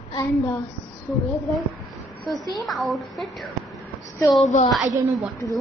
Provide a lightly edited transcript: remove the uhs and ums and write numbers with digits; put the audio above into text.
And so yes guys, so same outfit. So I don't know what to do.